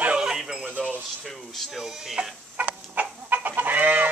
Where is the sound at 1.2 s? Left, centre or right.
Centre.